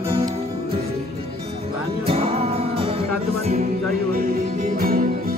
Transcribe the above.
Tachuban.